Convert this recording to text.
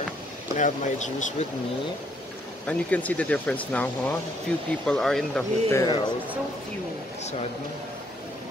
I have my juice with me. And you can see the difference now, huh? Few people are in the hotel. So few. Sad, no?